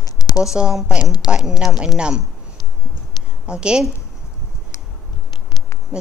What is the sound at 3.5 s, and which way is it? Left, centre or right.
Speech, centre.